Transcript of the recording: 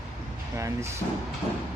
Mühendis.